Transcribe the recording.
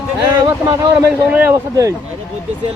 হ্যাঁ, আমার তো মাথা গরম হয়ে গেছে, ওনার এই অবস্থা দেই।